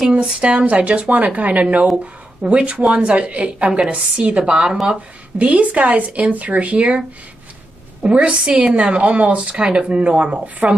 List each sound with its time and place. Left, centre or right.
0.1 s speech: right